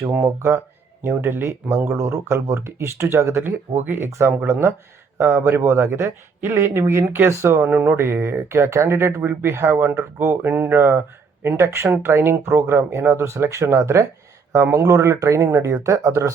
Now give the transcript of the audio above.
Shivamogga, new Delhi, Mangaluru, Kalaburagi ಇಷ್ಟು ಜಾಗದಲ್ಲಿ ಹೋಗಿ ಎಕ್ಸಾಮ್ಗಳನ್ನು ಬರಿಬೋದಾಗಿದೆ. ಇಲ್ಲಿ ನಿಮಗೆ ಇನ್ ಕೇಸ್ ನೀವು ನೋಡಿ, candidate will be have undergo induction training program. ಏನಾದರೂ ಸೆಲೆಕ್ಷನ್ ಆದರೆ ಮಂಗಳೂರಲ್ಲಿ ಟ್ರೈನಿಂಗ್ ನಡೆಯುತ್ತೆ. ಅದರ.